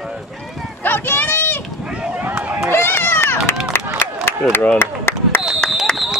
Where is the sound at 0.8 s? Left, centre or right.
Left.